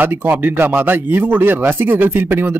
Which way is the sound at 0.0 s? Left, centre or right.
Right.